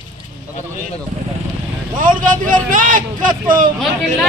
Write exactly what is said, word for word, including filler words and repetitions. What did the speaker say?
రాహుల్ గాంధీ గారి నాయకత్వం.